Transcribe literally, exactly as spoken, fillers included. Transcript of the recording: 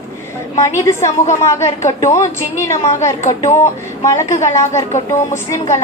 மனித சமூகமாக இருக்கட்டும், ஜின்னினமாக இருக்கட்டும், மலக்குகளாக இருக்கட்டும், முஸ்லிம்களாக.